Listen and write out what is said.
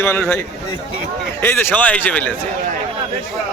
মানুষ ভাই, এই যে সবাই হেসে ফেলেছে।